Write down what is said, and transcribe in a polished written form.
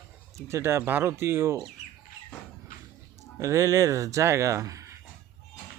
যেটা ভারতীয় রেলের জায়গা।